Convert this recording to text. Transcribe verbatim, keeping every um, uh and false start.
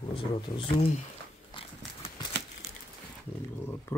Возврата зум.